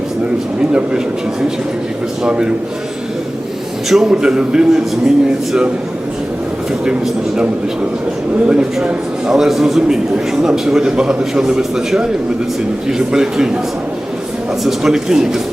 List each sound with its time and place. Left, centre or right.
0.6 s a man's voice: centre
3.8 s a man's voice: centre
4.1 s a man's voice: centre
6.8 s a man's voice: centre
8.4 s a man's voice: right
9.3 s a man's voice: centre
14.6 s a man's voice: centre